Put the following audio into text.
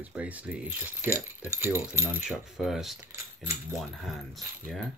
Basically, is just get the feel of the nunchuck first in one hand, yeah?